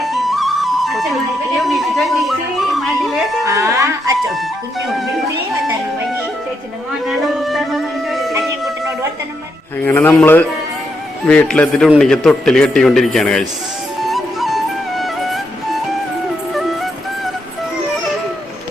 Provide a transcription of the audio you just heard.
അങ്ങനെ നമ്മള് വീട്ടിലെത്തിയിട്ട് ഉണ്ണിക്ക് തൊട്ടിൽ കെട്ടിക്കൊണ്ടിരിക്കുകയാണ് ഗൈസ്.